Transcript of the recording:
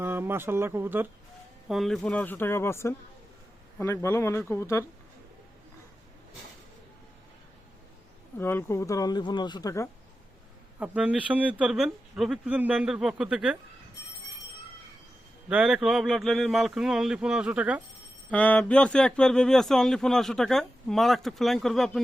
মাশাল্লাহ কবুতর অনলি 1500 টাকা পাচ্ছেন। অনেক ভালো মানের কবুতর, রয়্যাল কবুতর, অনলি 1500 টাকা। আপনারা নিঃসন্দেহে নিতে পারবেন রফিক পিজন ব্র্যান্ডের পক্ষ থেকে। ডাইরেক্ট র ব্লাড লাইনের মাল কিনুন, অনলি 1500 টাকা। বিআরসি এক পেয়ার বেবি আছে, অনলি 1500 টাকা। মারাত্মক ফ্লাইং করবে আপনি।